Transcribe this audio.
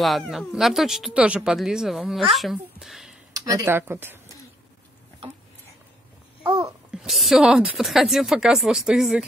Ладно. Артурчик тут тоже подлизывал. В общем, вот так вот. Все, подходил, показывал, что язык.